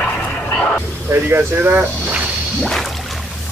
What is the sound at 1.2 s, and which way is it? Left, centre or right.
Speech, right.